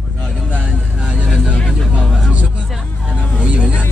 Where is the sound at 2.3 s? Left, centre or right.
Right.